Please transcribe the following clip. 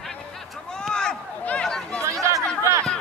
Come on!